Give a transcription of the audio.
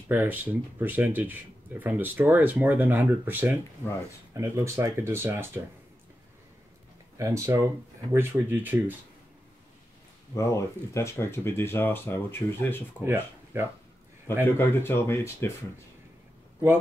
Percentage from the store is more than 100%. Right. And it looks like a disaster. And so, which would you choose? Well, if that's going to be disaster, I will choose this, of course. Yeah. But you're going to tell me it's different. Well,